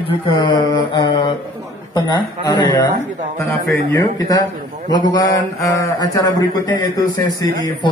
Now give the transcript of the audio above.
Menuju ke tengah area, tengah venue, kita melakukan acara berikutnya, yaitu sesi foto.